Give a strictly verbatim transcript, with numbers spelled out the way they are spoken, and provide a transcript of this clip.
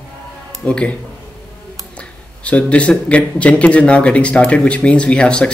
Okay, so this is get Jenkins is now getting started, which means we have successfully.